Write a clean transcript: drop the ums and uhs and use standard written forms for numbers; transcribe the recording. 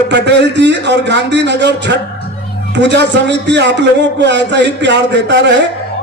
पटेल जी और गांधीनगर छठ पूजा समिति आप लोगों को ऐसा ही प्यार देता रहे।